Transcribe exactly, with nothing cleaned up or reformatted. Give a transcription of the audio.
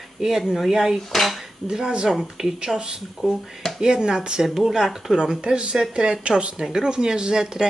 Jedno jajko, dwa ząbki czosnku, jedna cebula, którą też zetrę, czosnek również zetrę.